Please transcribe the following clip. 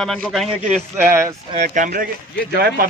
को कहेंगे कि इस कैमरे के जो है।